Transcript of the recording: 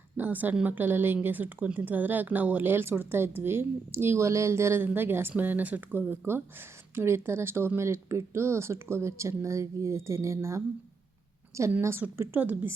ನಾವು ಸಣ್ಣ ಮಕ್ಕಳಲ್ಲೆಲ್ಲ ಹಿಂಗೆ ಸುಟ್ಕೊಂಡು ತಿಂತೀವಿ. ಆದರೆ ಆಗ ನಾವು ಒಲೆಯಲ್ಲಿ ಸುಡ್ತಾಯಿದ್ವಿ. ಈಗ ಒಲೆ ಇಲ್ಲದೆ ಇರೋದ್ರಿಂದ ಗ್ಯಾಸ್ ಮೇಲೇ ಸುಟ್ಕೋಬೇಕು. ನೋಡಿ, ಈ ಥರ ಸ್ಟವ್ ಮೇಲೆ ಇಟ್ಬಿಟ್ಟು ಸುಟ್ಕೋಬೇಕು ಚೆನ್ನಾಗಿ ತೆನೆನ. ಚೆನ್ನಾಗಿ ಸುಟ್ಬಿಟ್ಟು ಅದು ಬಿಸಿ.